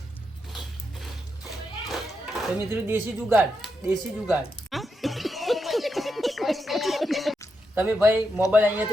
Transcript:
તો મિત્રો, દેશી જુગાડ, દેશી જુગાડ. તમે ભાઈ મોબાઈલ અહીંયાથી.